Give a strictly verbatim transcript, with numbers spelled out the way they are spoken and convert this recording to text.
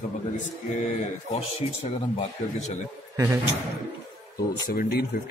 मतलब अगर इसके कॉस्ट शीट से अगर हम बात करके चलें तो सेवनटीन फिफ्टी।